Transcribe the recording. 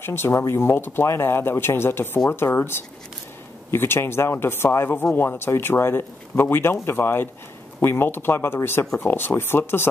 So remember, you multiply and add. That would change that to 4/3. You could change that one to 5 over 1. That's how you'd write it. But we don't divide. We multiply by the reciprocal. So we flip the